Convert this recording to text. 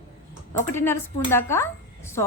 1.5 spoon దాకా.